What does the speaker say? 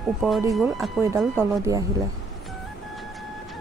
ওপৰেদি গ'ল, আকৌ এডাল তলেদি আহিলে।